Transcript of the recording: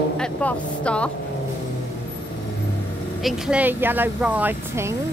At Bostock in clear yellow writing.